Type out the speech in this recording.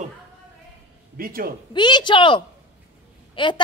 Bicho. ¡Bicho! Está.